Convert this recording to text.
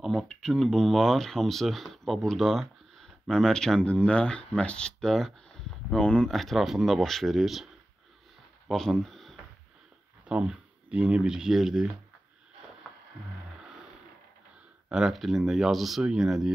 Amma bütün bunlar hamısı burada, Məmər kəndində, məsciddə və onun ətrafında baş verir. Baxın, tam dini bir yerdir. Ərəb dilində yazısı, yenə deyirəm.